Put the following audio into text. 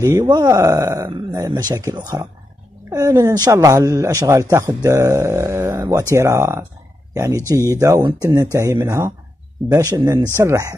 ومشاكل أخرى. إن شاء الله الأشغال تأخذ وتيرة يعني جيدة وننتهي منها باش نسرح.